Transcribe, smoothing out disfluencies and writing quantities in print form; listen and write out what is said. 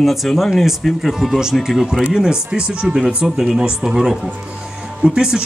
Національної спілки художників України з 1990 року. У